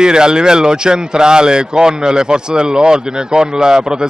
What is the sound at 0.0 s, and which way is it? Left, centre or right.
Speech, right.